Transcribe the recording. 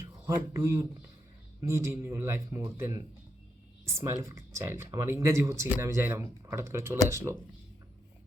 What do you need in your life more than smile of child? আমার ইংরেজি হচ্ছে কিনা আমি জানি না, হঠাৎ করে চলে আসলো।